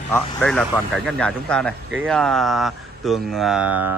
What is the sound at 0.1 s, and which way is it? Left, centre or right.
Speech, centre.